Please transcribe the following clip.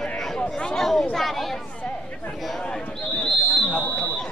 I know who that is.